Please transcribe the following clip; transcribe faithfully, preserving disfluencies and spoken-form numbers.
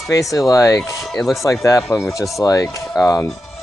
Basically like, it looks like that, but with just like, um,